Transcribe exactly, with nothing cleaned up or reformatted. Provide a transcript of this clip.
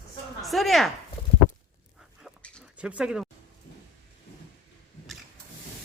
써니야! 잽싸기도.